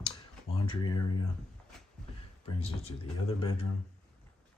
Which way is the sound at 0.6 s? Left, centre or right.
Centre.